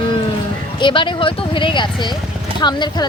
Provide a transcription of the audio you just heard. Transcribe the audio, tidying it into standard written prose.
এবারে হয়তো হেরে গেছে, সামনের খেলা।